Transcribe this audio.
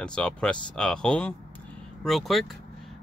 And so I'll press home real quick.